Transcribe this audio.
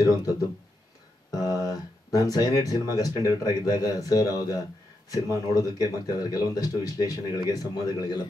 ಇರುವಂಥದ್ದು. ನಾನು ಸೈನೈಡ್ ಸಿನಿಮಾಗೆ ಅಸಿಸ್ಟೆಂಟ್ ಡೈರೆಕ್ಟರ್ ಆಗಿದ್ದಾಗ ಸರ್ ಅವಾಗ ಸಿನಿಮಾ ನೋಡೋದಕ್ಕೆ ಮತ್ತು ಅದರ ಕೆಲವೊಂದಷ್ಟು ವಿಶ್ಲೇಷಣೆಗಳಿಗೆ, ಸಂವಾದಗಳಿಗೆಲ್ಲ.